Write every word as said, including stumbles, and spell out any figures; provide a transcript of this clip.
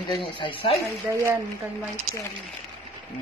Ganyan, saysay. Kay Dayan, kay Michael.